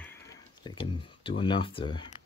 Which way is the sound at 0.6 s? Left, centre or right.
Centre.